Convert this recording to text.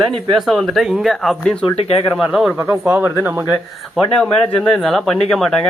நீ பேச வந்துட்ட இங்க அப்படின்னு சொல்லிட்டு கேட்கற மாதிரி தான் ஒரு பக்கம் கோவம் வருது நமக்கு. உடனே அவங்க மேனேஜர் வந்து இதெல்லாம் பண்ணிக்க மாட்டாங்க.